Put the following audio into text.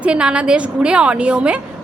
নানা দেশ ঘুরে অনিয়মে।